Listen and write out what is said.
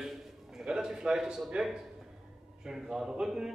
Ein relativ leichtes Objekt, schön gerade Rücken.